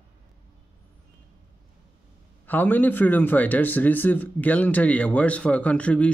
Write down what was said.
How many freedom fighters receive gallantry awards for contribution?